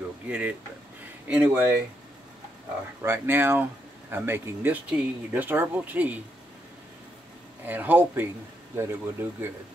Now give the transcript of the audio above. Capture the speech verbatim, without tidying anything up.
Go get it. But anyway, uh, right now I'm making this tea, this herbal tea, and hoping that it will do good.